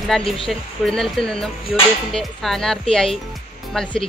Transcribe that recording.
2-ാം division കുഴിനിലത്തിൽ നിന്നും UDFന്റെ സ്ഥാനാർത്ഥിയായി മത്സരിക്കുന്നു.